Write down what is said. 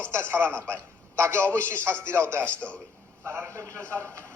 অবস্থায় ছাড়া না পায়, তাকে অবশ্যই শাস্তির আওতায় আসতে হবে। স্যার, আরেকটা বিষয় স্যার।